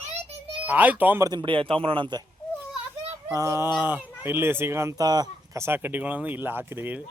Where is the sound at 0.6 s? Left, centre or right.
Right.